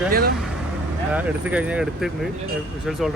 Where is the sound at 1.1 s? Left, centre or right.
Centre.